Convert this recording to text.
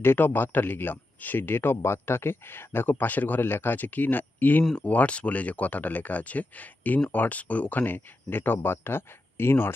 Date of বার্থটা লিখলাম, সেই date of বার্থটাকে দেখো পাশের ঘরে লেখা আছে কি না ইন ওয়ার্ডস বলে যে কথাটা লেখা আছে, ইন ওয়ার্ডস, ওখানে ডেট অফ বার্থটা ইন ওয়ার্ডস।